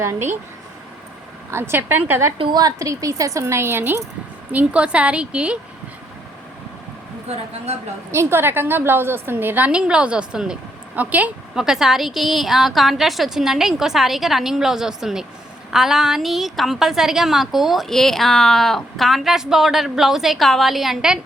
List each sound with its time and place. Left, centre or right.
0.0 s speech: right
1.5 s a woman's voice: right
2.4 s speech: right
4.5 s a woman's voice: centre
8.1 s a woman's voice: right; by 10.6 s centre
10.9 s a woman's voice: centre
11.5 s a woman's voice: centre